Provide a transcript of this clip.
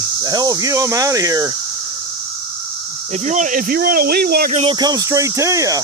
The hell with you, I'm out of here. If you run a weed whacker, they'll come straight to you.